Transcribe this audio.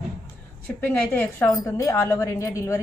Shipping అయితే extra ఉంటుంది. All over India delivery.